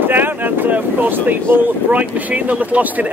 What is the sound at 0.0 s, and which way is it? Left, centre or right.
Speech, right.